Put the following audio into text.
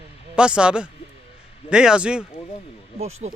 Bas abi. Ne yazıyor? Boşluk.